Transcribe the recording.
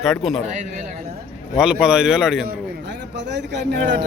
కడుకున్నారు వాళ్ళు 15,000 అడిగారు. ఆయన 15 అన్నాడట.